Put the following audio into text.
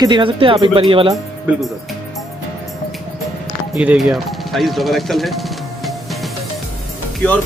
दिखा सकते हैं आप एक बार ये वाला? बिल्कुल सर, ये देखिए आप, साइज XXL है, प्योर।